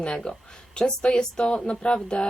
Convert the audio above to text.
Często jest to naprawdę